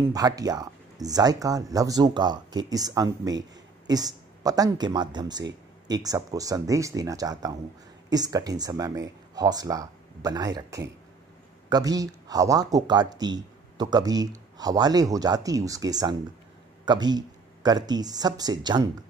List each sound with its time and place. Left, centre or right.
0.0 s speech: centre